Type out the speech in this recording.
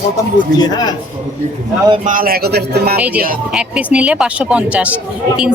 এই যে এক পিস নিলে 550, তিন।